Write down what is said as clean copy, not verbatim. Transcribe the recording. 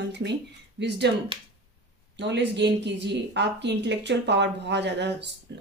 Month में wisdom, knowledge gain कीजिए। आपकी इंटेलेक्चुअल पावर बहुत ज़्यादा।